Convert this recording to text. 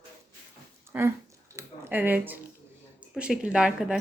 Heh, evet. Bu şekilde arkadaşlar.